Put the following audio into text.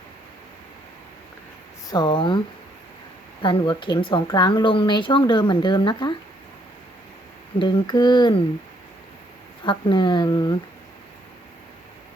2พันหัวเข็ม2ครั้งลงในช่องเดิมเหมือนเดิมนะคะ ดึงขึ้น ฟักหนึ่ง